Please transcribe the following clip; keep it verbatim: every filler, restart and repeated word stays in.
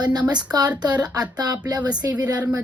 नमस्कार, तर आता आपल्या वसई विरारमध्ये.